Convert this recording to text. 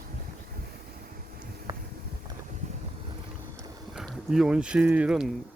이 온실은